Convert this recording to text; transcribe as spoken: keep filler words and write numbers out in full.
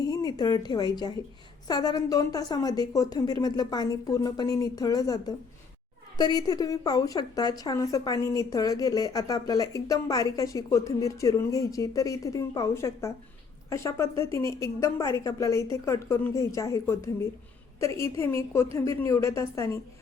निथळत ठेवायचे आहे. साधारण दोन तासामध्ये कोथिंबीरमधलं पाणी पूर्णपणे निथळलं जातं. तर इथे तुम्ही पाहू शकता, छान असं पाणी निथळलं गेलंय. आता आपल्याला एकदम बारीक अशी कोथिंबीर चिरून घ्यायची. तर इथे तुम्ही पाहू शकता, अशा पद्धतीने एकदम बारीक आपल्याला इथे कट करून घ्यायची आहे कोथिंबीर. तर इथे मी कोथिंबीर निवडत असताना.